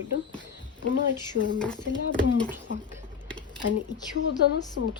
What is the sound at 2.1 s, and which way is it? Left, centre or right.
Speech, centre.